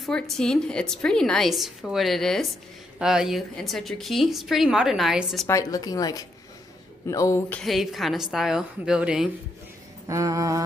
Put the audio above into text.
14. It's pretty nice for what it is. You insert your key. It's pretty modernized despite looking like an old cave kind of style building.